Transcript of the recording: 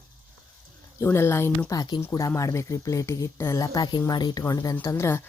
ಇವನ್ನೆಲ್ಲ ಇನ್ನೂ ಪ್ಯಾಕಿಂಗ್ ಕೂಡ ಮಾಡ್ಬೇಕ್ರಿ. ಪ್ಲೇಟಿಗೆ ಇಟ್ಟು ಎಲ್ಲ ಪ್ಯಾಕಿಂಗ್ ಮಾಡಿ ಇಟ್ಕೊಂಡ್ವಿ ಅಂತಂದ್ರೆ.